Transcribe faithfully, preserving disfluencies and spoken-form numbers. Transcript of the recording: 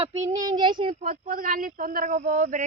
పిన్ని ఏం చేసింది, పొద్దు పొద్దుగానే తొందరగా పో.